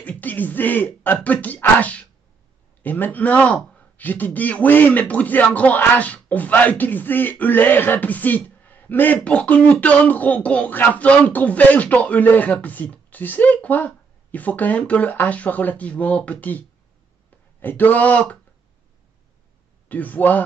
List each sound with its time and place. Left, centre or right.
0.2 s a man's voice: left
19.9 s a man's voice: left